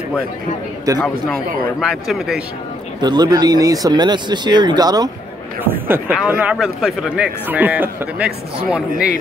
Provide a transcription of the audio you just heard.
What I was known for, my intimidation. Did Liberty need some minutes this year? You got them? I don't know. I'd rather play for the Knicks, man. The Knicks is the one who need